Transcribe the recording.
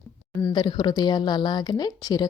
అందరి హృదయాలు అలాగనే చిర.